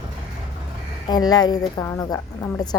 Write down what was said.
എല്ലാവരും ഇത് കാണുക. നമ്മുടെ.